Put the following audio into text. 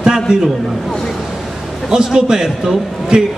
Città di Roma. Ho scoperto che